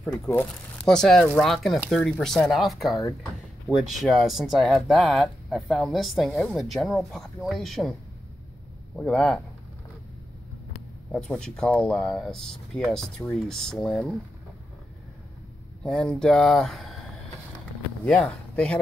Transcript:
Pretty cool. Plus I had rocking a 30% off card, which since I had that, I found this thing out in the general population. Look at that. That's what you call a PS3 Slim. And yeah, they had